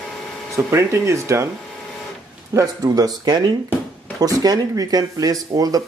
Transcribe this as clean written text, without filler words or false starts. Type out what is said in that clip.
So printing is done. Let's do the scanning. For scanning, we can place all the